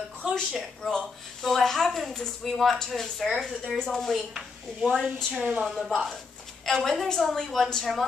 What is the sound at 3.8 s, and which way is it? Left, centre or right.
Speech, centre.